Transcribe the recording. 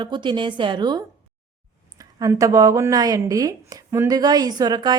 వరకు తినేశారు, అంత బాగున్నాయండి. ముందుగా ఈ సొరకాయ.